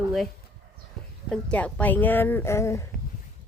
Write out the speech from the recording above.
ลุงเอ้ย หลังจากไปงาน